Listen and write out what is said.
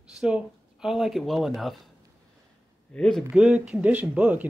Still, I like it well enough. It is a good condition book.